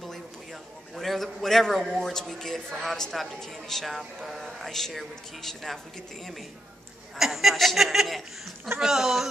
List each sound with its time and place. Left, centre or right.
0.0 s a man's voice: centre
7.2 s speech: centre